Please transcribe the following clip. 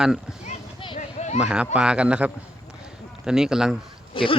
าน มาหาปลากันนะครับ ตอนนี้กำลังเก็บ